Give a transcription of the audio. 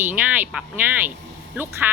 ง่ายปรับง่าย ลูกค้า